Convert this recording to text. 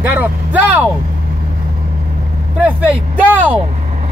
Garotão! Prefeitão!